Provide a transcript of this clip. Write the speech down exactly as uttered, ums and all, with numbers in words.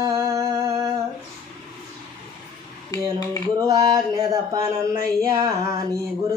నేను గురువాజ్ఞ తప్పనన్నయ్యా నీ గురు.